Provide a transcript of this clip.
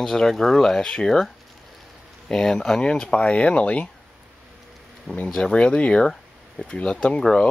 That I grew last year, and onions biennially means every other year if you let them grow.